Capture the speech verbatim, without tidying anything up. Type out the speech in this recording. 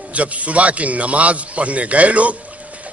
जब सुबह की नमाज पढ़ने गए लोग।